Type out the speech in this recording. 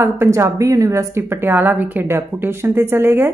پنجابی یونیورسٹی پٹیالہ وکھے ڈیپوٹیشن تے چلے گئے۔